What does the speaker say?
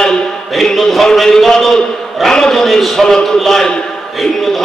ভিন্ন ধরনের ইবাদত, রমজানের সালাতুল লাইল ভিন্ন।